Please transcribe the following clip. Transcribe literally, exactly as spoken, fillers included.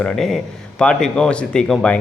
சொன்னோடனே பாட்டிக்கும் சித்திக்கும் பயங்கர.